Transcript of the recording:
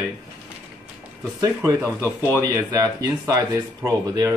The secret of the 4D is that inside this probe there